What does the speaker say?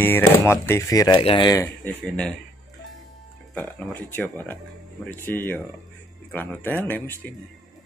Remote TV rek kae TV ne. Coba nomor 1 apa rek? Nomor 1 yo iklan hotel ya mestine.